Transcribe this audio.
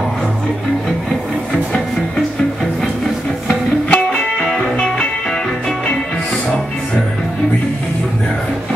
Something mean.